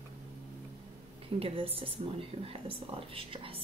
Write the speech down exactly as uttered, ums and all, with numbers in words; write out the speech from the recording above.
You can give this to someone who has a lot of stress.